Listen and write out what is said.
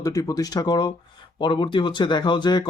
প্রতিষ্ঠা করো। পরবর্তী হচ্ছে দেখাও যে।